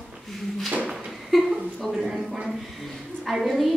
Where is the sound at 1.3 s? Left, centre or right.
Centre.